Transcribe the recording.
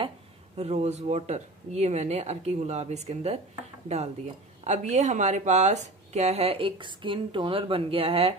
Rose water, ये मैंने अर्की गुलाब इसके अंदर डाल दिया। अब ये हमारे पास क्या है, एक स्किन टोनर बन गया है।